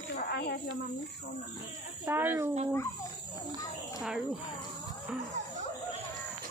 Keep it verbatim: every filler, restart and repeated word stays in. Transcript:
I have your mommy's phone number. Taru. Taru.